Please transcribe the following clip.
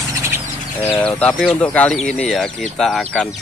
Tapi untuk kali ini ya kita akan